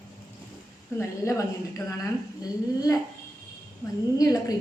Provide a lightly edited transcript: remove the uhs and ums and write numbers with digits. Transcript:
ഇത് നല്ല ഭംഗിയുണ്ട് കേട്ടോ കാണാൻ. നല്ല ഭംഗിയുള്ള.